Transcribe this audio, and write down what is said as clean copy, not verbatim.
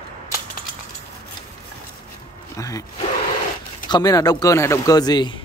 Đấy. Không biết là động cơ này động cơ gì.